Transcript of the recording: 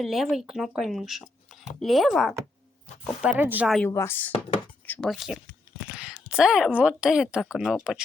Левой кнопкой мыши. Лева, попереджаю вас, чуваки. Це вот эта кнопочка.